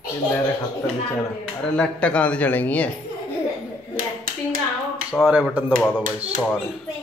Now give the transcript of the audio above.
ये मेरे खाता बेचारा। अरे लट्टा कहाँ से चढ़ेंगी ये? सारे बटन दबा दो भाई, सारे।